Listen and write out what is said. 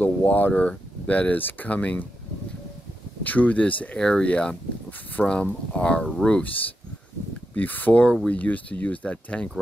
The water that is coming to this area from our roofs. Before, we used to use that tank.